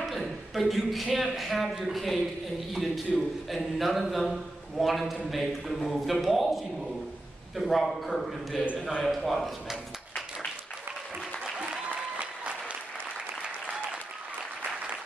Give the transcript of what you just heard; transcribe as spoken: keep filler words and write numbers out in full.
But you can't have your cake and eat it too. And none of them wanted to make the move, the ballsy move that Robert Kirkman did, and I applaud this man.